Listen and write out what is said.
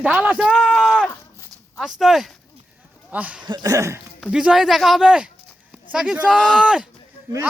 ঢাল আছে, আসতে বিজয় দেখা হবে। সাকিব স্যার।